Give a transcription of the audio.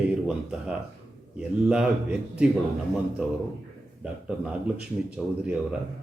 ಇರುವಂತಹ ಎಲ್ಲ ವ್ಯಕ್ತಿಗಳು ನಮ್ಮಂಥವರು ಡಾಕ್ಟರ್ ನಾಗಲಕ್ಷ್ಮಿ ಚೌಧರಿ ಅವರ.